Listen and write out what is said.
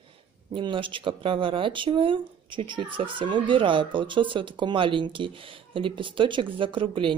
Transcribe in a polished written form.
Немножечко проворачиваю, чуть-чуть совсем убираю. Получился вот такой маленький лепесточек с закруглением.